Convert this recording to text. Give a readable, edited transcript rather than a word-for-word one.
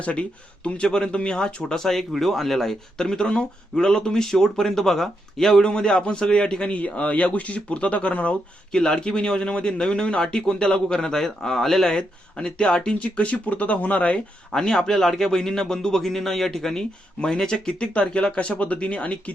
साठी तुमच्यापर्यंत मी हा छोटासा एक व्हिडिओ आणलेला आहे. तर मित्रांनो, व्हिडिओला तुम्ही शेवटपर्यंत बघा. या व्हिडिओमध्ये आपण सगळे या ठिकाणी या गोष्टीची पूर्तता करणार आहोत की लाडकी बहीण योजनेमध्ये नवीन नवीन अटी कोणत्या लागू करण्यात आलेल्या आहेत आणि त्या अटींची कशी पूर्तता होणार आहे आणि आपल्या लाडक्या बहिणींना, बंधू भगिनींना या ठिकाणी महिन्याच्या कित्येक तारखेला कशा पद्धतीने आणि किती